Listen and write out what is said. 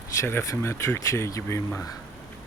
Şerefime Türkiye gibiyim ha.